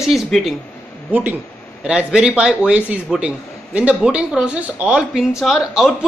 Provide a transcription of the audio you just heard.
Is booting. Raspberry Pi OS is booting. When the booting process, all pins are output.